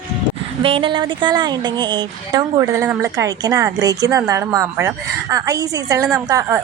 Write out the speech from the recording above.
വേനലവധിക്കാലമായിട്ടുണ്ടെങ്കിൽ ഏറ്റവും കൂടുതൽ നമ്മൾ കഴിക്കാൻ ആഗ്രഹിക്കുന്ന ഒന്നാണ് മാമ്പഴം. ഈ സീസണിൽ നമുക്ക്.